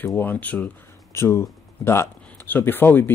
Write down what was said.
You want to do that. So before we